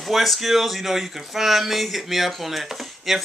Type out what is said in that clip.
Boy Skillz, you know you can find me. Hit me up on that.